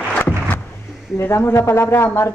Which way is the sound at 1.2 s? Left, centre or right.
Left.